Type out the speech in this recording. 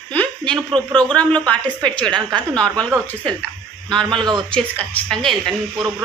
నేను ప్రోగ్రాంలో పార్టిసిపేట్ చేయడానికి కాదు, నార్మల్గా వచ్చేసి వెళ్తాను. నార్మల్గా వచ్చేసి ఖచ్చితంగా వెళ్తాను. నేను.